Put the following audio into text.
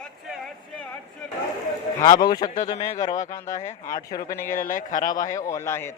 हा बघू शकता तुम्ही, गरवा कांदा आहे, 800 रुपयाने गेलेला आहे. खराब आहे, ओला आहे.